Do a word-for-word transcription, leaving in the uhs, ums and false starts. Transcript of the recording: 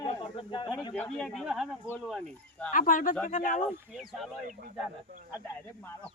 થોડીક જગ્યા દ્યો સામે બોલવાની. આ પરબત કાકાને આલો. સ્પેસ આલો એકબીજાને. આ ડાયરેક્ટ મારો.